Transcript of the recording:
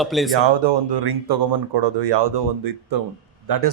ಯಾವುದೋ ಒಂದು ರಿಂಗ್ ತಗೊಂಬಂದು ಕೊಡೋದು, ಯಾವುದೋ ಒಂದು ಇತ್ತು, that is.